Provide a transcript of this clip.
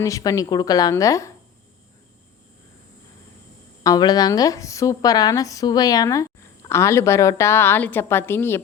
Cornish பண்ணி கொடுக்கலாங்க. அவ்வளோதாங்க, சூப்பரான சுவையான ஆலு பரோட்டா, ஆலு சப்பாத்தின்னு.